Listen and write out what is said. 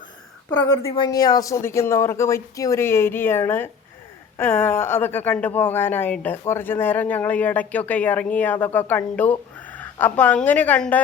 പ്രകൃതി ഭംഗി ആസ്വദിക്കുന്നവർക്ക് പറ്റിയ ഒരു ഏരിയയാണ് അതൊക്കെ കണ്ടു പോകാനായിട്ട്. കുറച്ച് നേരം ഞങ്ങൾ ഇടയ്ക്കൊക്കെ ഇറങ്ങി അതൊക്കെ കണ്ടു. അപ്പോൾ അങ്ങനെ കണ്ട്.